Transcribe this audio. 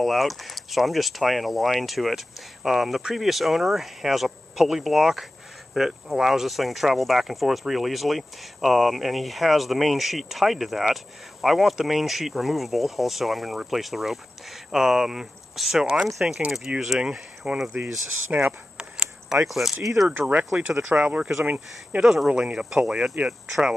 Out, so I'm just tying a line to it. The previous owner has a pulley block that allows this thing to travel back and forth real easily, and he has the main sheet tied to that. I want the main sheet removable. Also, I'm going to replace the rope. So I'm thinking of using one of these snap iKlips, either directly to the traveler, because I mean, it doesn't really need a pulley. It travels.